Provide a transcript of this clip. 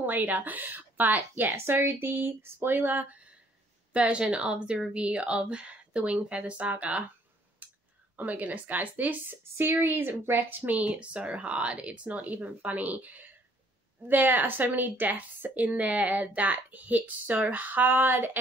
later. But yeah, so the spoiler version of the review of the Wingfeather Saga. Oh my goodness, guys, this series wrecked me so hard. It's not even funny. There are so many deaths in there that hit so hard.